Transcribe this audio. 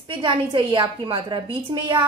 पे जानी चाहिए आपकी मात्रा, बीच में या।